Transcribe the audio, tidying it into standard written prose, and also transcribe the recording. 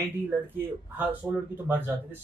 90 लड़के, हर 100 लड़के तो मर जाते थे।